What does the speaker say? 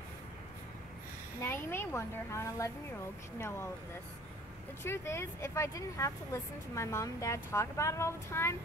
Now you may wonder how an 11-year-old could know all of this. The truth is, if I didn't have to listen to my mom and dad talk about it all the time,